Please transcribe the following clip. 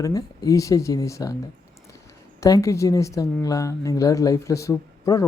ஈஸியாக ஜீனியஸ் ஆகுங்க. Thank you genius தங்களா. நீங்கள் எல்லோரும் லைஃப்பில் சூப்பராக.